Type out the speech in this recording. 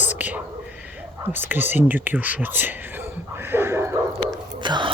Скрізь індюки в шоці.